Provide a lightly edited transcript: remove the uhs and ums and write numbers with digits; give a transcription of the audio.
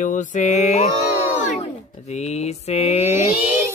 ऊ से, री से।